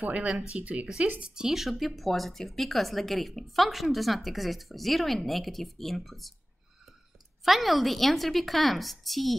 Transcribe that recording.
For ln t to exist, t should be positive because logarithmic function does not exist for zero and negative inputs. Finally, the answer becomes t.